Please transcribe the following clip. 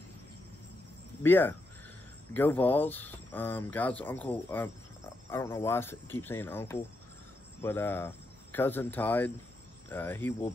But yeah, go Vols. God's uncle, I don't know why I keep saying uncle, but cousin Tide, he will.